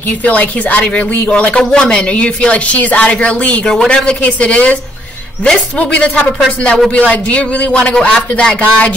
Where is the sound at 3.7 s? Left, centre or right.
Centre.